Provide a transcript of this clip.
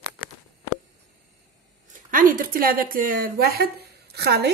هاني درت لها هذاك الواحد الخليط.